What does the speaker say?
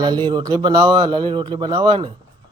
લલી રોટલી બનાવે, લલી રોટલી બનાવે ને.